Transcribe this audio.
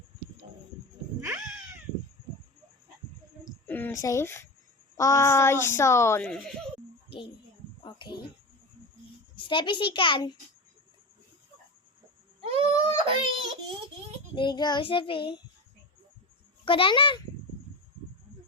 Safe. Poison. Game. Okay. Steffi sikan. There you go, Steffi. Kodana.